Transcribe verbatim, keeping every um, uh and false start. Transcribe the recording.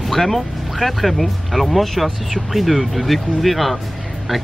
Vraiment très très bon. Alors moi je suis assez surpris de, de découvrir un, un